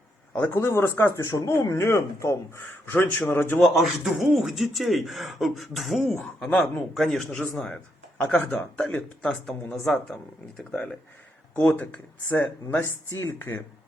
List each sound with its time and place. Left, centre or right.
0.3 s speech: left
1.2 s speech: left
1.5 s speech: left
2.6 s speech: left
3.6 s speech: centre
8.2 s speech: left
9.7 s speech: centre
11.5 s speech: left